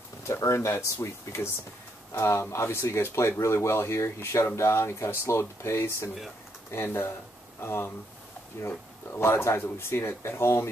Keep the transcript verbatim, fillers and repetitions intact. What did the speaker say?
To earn that sweep? Because um, obviously you guys played really well here. You shut them down. You kind of slowed the pace, and Yeah. and uh, um, you know, a lot of times that we've seen it at home.